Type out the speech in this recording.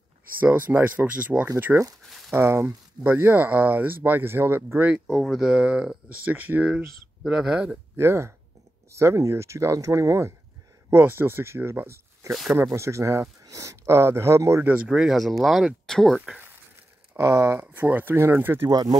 So some nice folks just walking the trail. But yeah, this bike has held up great over the 6 years that I've had it. Yeah, 7 years, 2021. Well, still 6 years, about coming up on 6.5. The hub motor does great. It has a lot of torque for a 350 watt motor.